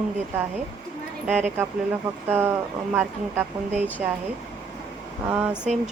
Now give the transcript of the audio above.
घेत आहे. डायरेक्ट आपल्याला फक्त मार्किंग टाकून द्यायचे आहे. सेम.